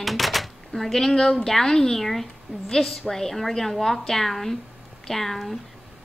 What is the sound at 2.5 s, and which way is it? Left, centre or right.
Speech, right.